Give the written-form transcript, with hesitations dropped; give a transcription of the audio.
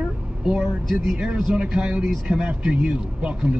Or did the Arizona Coyotes come after you? Welcome to